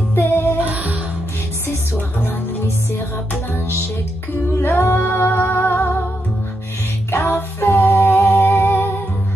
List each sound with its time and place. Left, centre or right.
0.1 s music: left
4.6 s music: left
7.1 s music: left